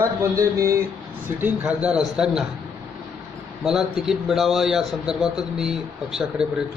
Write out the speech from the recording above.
म्हणजे मी सिटिंग खासदार असताना मला तिकीट मिळावं या संदर्भातच मी पक्षाकडे प्रयत्न.